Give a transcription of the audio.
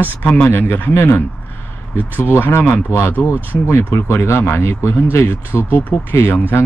핫스팟만 연결하면은 유튜브 하나만 보아도 충분히 볼거리가 많이 있고, 현재 유튜브 4K 영상